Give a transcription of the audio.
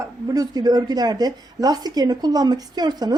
Bluz gibi örgülerde lastik yerine kullanmak istiyorsanız.